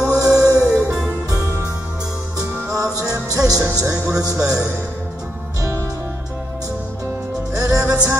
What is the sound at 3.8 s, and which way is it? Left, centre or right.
Speech, right.